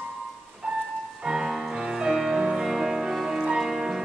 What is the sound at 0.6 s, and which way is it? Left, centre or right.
Music, right.